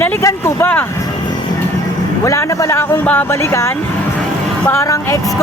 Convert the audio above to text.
Binalikan ko ba? Wala na pala akong babalikan. Parang ex ko.